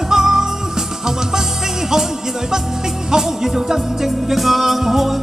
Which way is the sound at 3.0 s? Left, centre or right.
Centre.